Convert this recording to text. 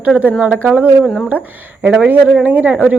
തൊട്ടടുത്ത് തന്നെ നടക്കാനുള്ള ദൂരം. നമ്മുടെ ഇടവഴി കയറുകയാണെങ്കിൽ ഒരു